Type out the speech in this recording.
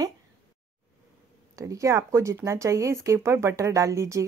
तो देखिए आपको जितना चाहिए इसके ऊपर बटर डाल लीजिएगा।